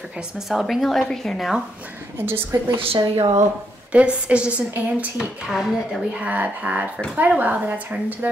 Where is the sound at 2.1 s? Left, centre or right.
Right.